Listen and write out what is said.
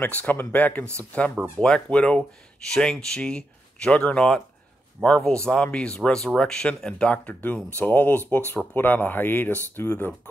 Coming back in September: Black Widow, Shang-Chi, Juggernaut, Marvel Zombies Resurrection, and Doctor Doom. So all those books were put on a hiatus due to the